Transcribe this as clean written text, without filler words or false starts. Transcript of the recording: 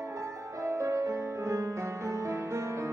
(no speech)